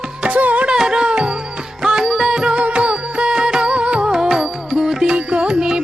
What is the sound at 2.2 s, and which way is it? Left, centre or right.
Music, right.